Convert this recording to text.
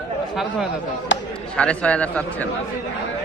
6,500 চাইছি। 6,500 চাচ্ছেন।